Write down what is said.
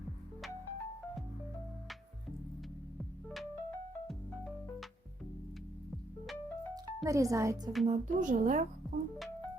Нарізається вона дуже легко.